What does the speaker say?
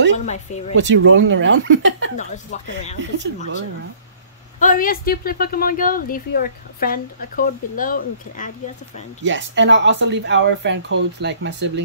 One of my favorites. What's you rolling around? No, just walking around. Just rolling around. Oh, if you guys do play Pokemon Go, leave your friend a code below and we can add you as a friend. Yes, and I'll also leave our friend codes like my sibling.